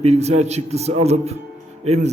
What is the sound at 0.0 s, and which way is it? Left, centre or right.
A man's voice, right.